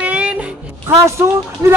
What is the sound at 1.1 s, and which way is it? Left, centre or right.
Speech, right.